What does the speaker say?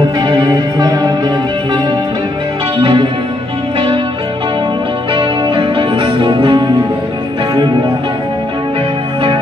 Come del tempo vivere e sorridere guai.